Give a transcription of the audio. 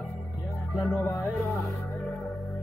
La nueva era.